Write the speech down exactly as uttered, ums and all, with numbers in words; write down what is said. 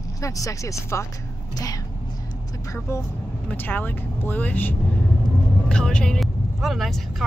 Isn't that sexy as fuck? Damn. It's like purple, metallic, bluish, color changing. A lot of nice cars.